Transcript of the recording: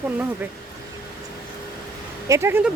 পণ্য হবে। এটা কিন্তু।